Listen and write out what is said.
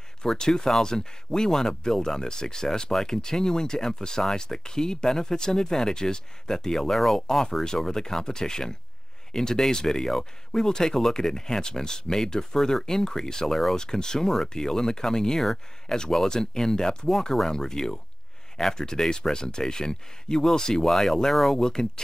For 2000, we want to build on this success by continuing to emphasize the key benefits and advantages that the Alero offers over the competition. In today's video, we will take a look at enhancements made to further increase Alero's consumer appeal in the coming year, as well as an in-depth walk-around review. After today's presentation, you will see why Alero will continue.